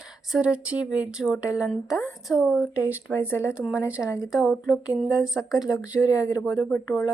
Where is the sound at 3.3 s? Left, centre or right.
Left.